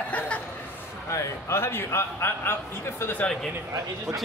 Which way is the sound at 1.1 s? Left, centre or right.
Left.